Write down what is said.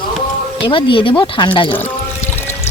এবার দিয়ে দেবো ঠান্ডা জল।